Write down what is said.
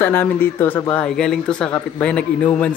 Namin dito sa bahay, galing to sa kapitbahay, nag-inuman.